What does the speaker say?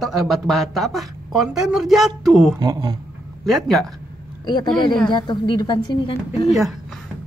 Batu bata apa? Kontainer jatuh. Oh. Lihat nggak? Iya, tadi ada yang jatuh di depan sini kan. Iya.